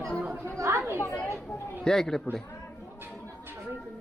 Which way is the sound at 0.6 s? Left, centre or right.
Right.